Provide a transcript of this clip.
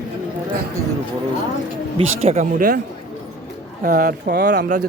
20 টাকা মুড়ে। তারপর আমরা।